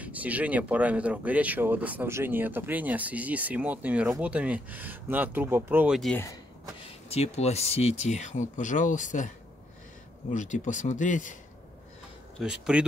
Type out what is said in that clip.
Снижение параметров горячего водоснабжения и отопления в связи с ремонтными работами на трубопроводе теплосети. Вот, пожалуйста, можете посмотреть. То есть.